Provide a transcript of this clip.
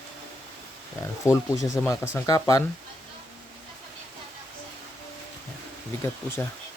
Yan, full po siya sa mga kasangkapan. Yan, bigat po siya.